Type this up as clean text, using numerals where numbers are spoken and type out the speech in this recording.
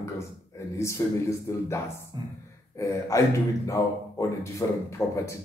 Uncles and his family still does. I do it now on a different property.